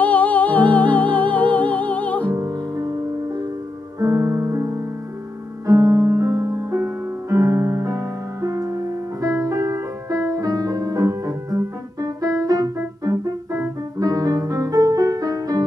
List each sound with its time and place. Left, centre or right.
0.0 s music: left
2.3 s music: right
4.0 s music: right